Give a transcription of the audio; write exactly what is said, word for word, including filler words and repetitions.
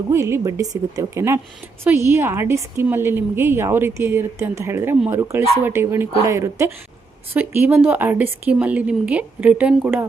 ಇಲ್ಲಿ ಬಡ್ಡಿ ಸಿಗುತ್ತೆ, ಓಕೆನಾ? ಸೊ ಈ ಆರ್ ಡಿ ಸ್ಕೀಮಲ್ಲಿ ನಿಮಗೆ ಯಾವ ರೀತಿ ಇರುತ್ತೆ ಅಂತ ಹೇಳಿದ್ರೆ, ಮರುಕಳಿಸುವ ಠೇವಣಿ ಕೂಡ ಇರುತ್ತೆ. ಸೊ ಈ ಒಂದು ಆರ್ ಡಿ ಸ್ಕೀಮಲ್ಲಿ ನಿಮಗೆ ರಿಟರ್ನ್ ಕೂಡ.